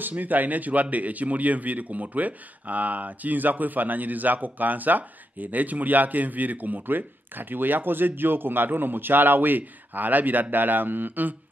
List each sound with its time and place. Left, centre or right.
0.2 s a man's voice: right